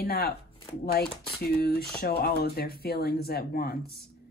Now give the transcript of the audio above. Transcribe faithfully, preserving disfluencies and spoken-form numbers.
Not like to show all of their feelings at once.